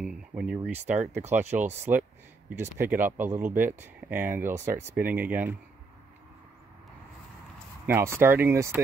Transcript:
When you restart, the clutch will slip. You just pick it up a little bit and it'll start spinning again. Now, starting this thing.